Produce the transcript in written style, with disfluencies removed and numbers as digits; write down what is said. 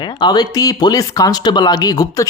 ಆ ವ್ಯಕ್ತಿ police constable ಆಗಿ ಗುಪ್ತ.